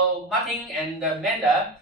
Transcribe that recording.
Martin and Amanda.